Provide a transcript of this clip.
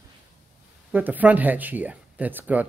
We've got the front hatch here. That's got